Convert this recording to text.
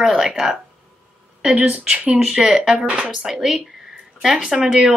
I really like that. I just changed it ever so slightly. Next, I'm gonna do